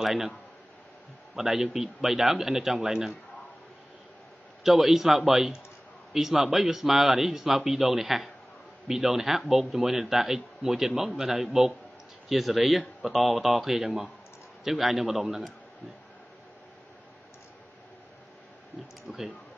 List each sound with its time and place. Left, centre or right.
0.0 s speech: centre
1.3 s a man's voice: centre
4.6 s a man's voice: centre
19.1 s a man's voice: centre